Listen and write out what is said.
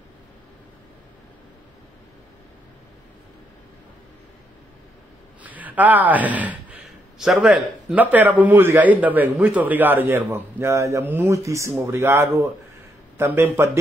Charbel, N na pera bu múzika, ainda bem. Muito obrigado, nha irmon. Nha muitíssimo obrigado. Também pa